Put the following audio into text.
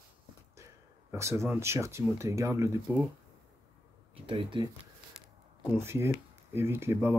Verset 20, cher Timothée, garde le dépôt qui t'a été confié, évite les bavardages.